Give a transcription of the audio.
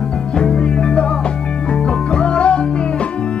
君の心に。